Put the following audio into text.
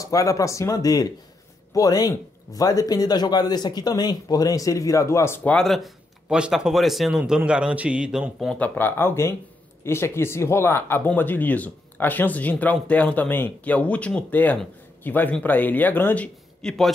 Quadras para cima dele. Porém, vai depender da jogada desse aqui também. Porém, se ele virar duas quadras, pode estar favorecendo um dano garante aí, dando ponta para alguém. Este aqui, se rolar a bomba de liso, a chance de entrar um terno também, que é o último terno que vai vir para ele, é grande e pode